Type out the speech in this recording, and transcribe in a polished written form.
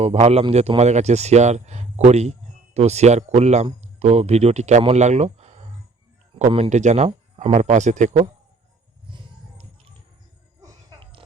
ভাবলাম যে তোমাদের কাছে শেয়ার করি, তো শেয়ার করলাম। তো ভিডিওটি কেমন লাগলো কমেন্টে জানাও, আমার পাশে থেকো।